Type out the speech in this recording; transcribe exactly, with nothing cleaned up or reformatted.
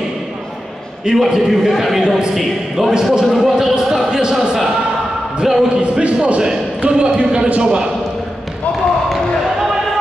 I łapie piłkę Kamil Dąbski. No być może to była ta ostatnia szansa dla Rookies. Być może to była piłka meczowa.